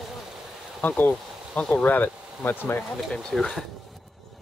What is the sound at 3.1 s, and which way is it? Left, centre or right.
Speech, centre.